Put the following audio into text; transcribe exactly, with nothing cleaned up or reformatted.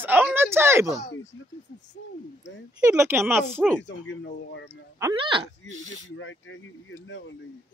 On the table. He's looking for food, babe. He looking at my fruit. Don't, Please don't give him no watermelon. I'm not. He'll, he'll be right there. He, he'll never leave.